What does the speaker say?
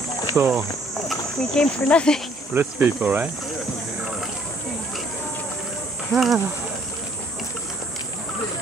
So We came for nothing. Rich people, right?